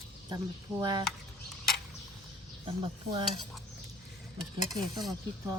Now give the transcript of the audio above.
ตำบักทั่ว ตำบักทั่ว บักเขือเทศก็บักพริกทอ